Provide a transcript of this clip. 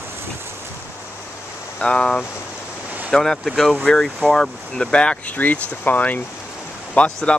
Don't have to go very far in the back streets to find busted up